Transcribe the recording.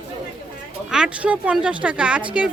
850 টাকা আজকের।